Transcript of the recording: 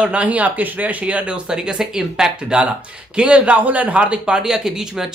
और ना ही आपके श्रेयस अय्यर ने उस तरीके से इंपैक्ट डाला। केएल राहुल एंड हार्दिक पांड्या के बीच में।